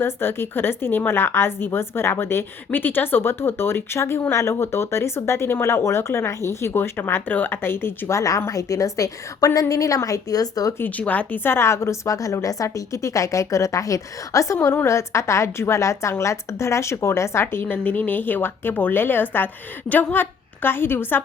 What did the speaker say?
नसतं की खरंच तिने मला आज दिवसभरामध्ये मी तिच्यासोबत होतो, रिक्षा घेऊन आलो होतो, तरीसुद्धा तिने मला ओळखलं नाही. ही गोष्ट मात्र आता इथे जीवाला माहिती नसते, पण नंदिनीला माहिती असतं की जीवा तिचा राग रुसवा घालवण्यासाठी किती काय काय करत आहेत. असं म्हणूनच आता जीवाला चांगलाच धडा शिकवण्यासाठी नंदिनीने हे वाक्य बोललेले असतात. जेव्हा काही दिवसा